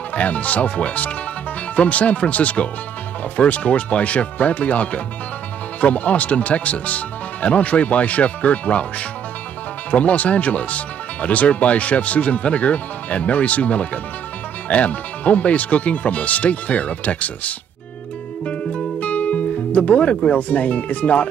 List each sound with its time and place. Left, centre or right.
0.1 s speech: left
9.8 s speech: left
18.7 s music: left
20.2 s speech: left